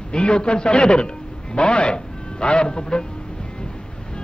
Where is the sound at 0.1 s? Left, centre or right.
Left.